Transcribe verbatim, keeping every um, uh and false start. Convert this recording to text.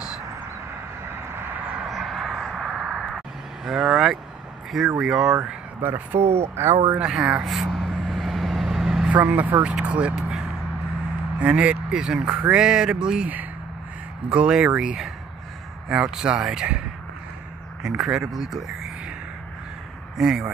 All right, here we are, about a full hour and a half from the first clip, and it is incredibly glary outside. Incredibly glary. Anyway.